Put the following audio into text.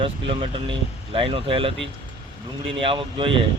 10 કિલોમીટરની લાઈનો થયેલ હતી. ડુંગળીની આવક જોઈએ.